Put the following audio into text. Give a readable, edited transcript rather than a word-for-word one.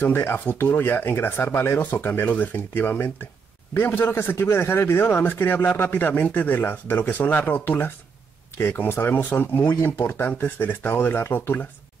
De a futuro ya engrasar valeros o cambiarlos definitivamente. Bien, pues yo creo que hasta aquí voy a dejar el video. Nada más quería hablar rápidamente de lo que son las rótulas, que como sabemos son muy importantes, el estado de las rótulas.